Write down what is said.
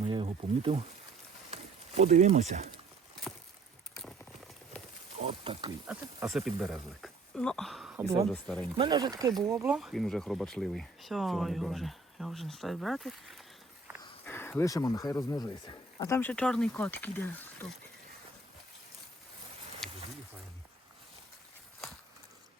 Я його помітив. Подивимося. От такий. А це підберезовик. Ну, облом. І це вже старенький. У мене вже такий був облом. Він вже хробачливий. Все, Цього не беремо. його вже не стоїть брати. Лишимо, нехай розмножується. А там ще чорний котик іде.